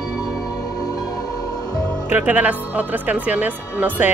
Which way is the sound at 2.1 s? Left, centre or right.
Centre.